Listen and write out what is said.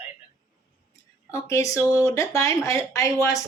Okay, so that time I was